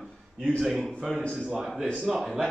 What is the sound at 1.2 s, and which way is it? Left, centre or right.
Speech, left.